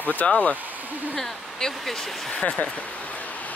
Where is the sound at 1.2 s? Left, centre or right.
Centre.